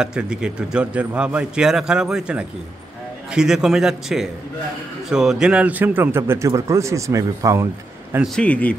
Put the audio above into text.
রাত্রের দিকে একটু জ্বর জ্বর ভাব হয়, চেহারা খারাপ হয়েছে নাকি, খিদে কমে যাচ্ছে। So general symptoms of the tuberculosis may be found and see the